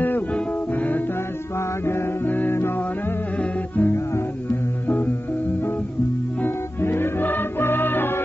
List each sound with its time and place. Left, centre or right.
2.2 s music: left
6.4 s music: left